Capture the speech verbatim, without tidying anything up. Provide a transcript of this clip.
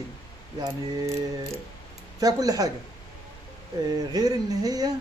يعني فيها كل حاجة، آه، غير ان هي.